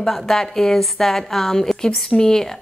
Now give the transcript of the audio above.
About that is that it gives me